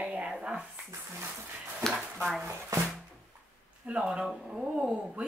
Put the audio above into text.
Sì. Vai. Loro, oh,